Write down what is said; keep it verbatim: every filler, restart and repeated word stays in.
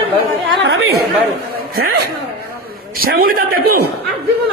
হারাবি? হ্যাঁ, শ্যামলি তার দেখবো।